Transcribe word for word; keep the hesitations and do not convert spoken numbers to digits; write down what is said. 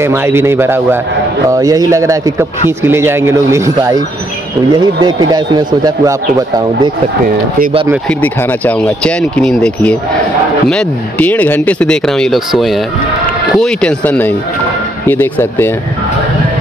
E M आई भी नहीं भरा हुआ है और यही लग रहा है कि कब खींच के ले जाएंगे लोग मेरी बाइक। तो यही देख के गाइस मैं सोचा कि आपको बताऊं। देख सकते हैं, एक बार मैं फिर दिखाना चाहूँगा, चैन की नींद देखिए। मैं डेढ़ घंटे से देख रहा हूँ ये लोग सोए हैं, कोई टेंशन नहीं। ये देख सकते हैं।